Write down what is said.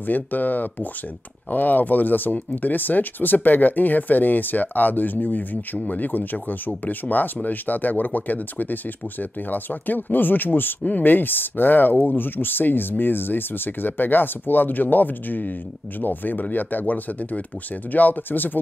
90%. É uma valorização interessante. Se você pega em referência a 2021 ali, quando a gente alcançou o preço máximo, né, a gente está até agora com uma queda de 56% em relação àquilo. Nos últimos um mês, né, ou nos últimos 6 meses aí, se você quiser pegar, se for lá do dia 9 de novembro ali até agora, 78% de alta. Se você for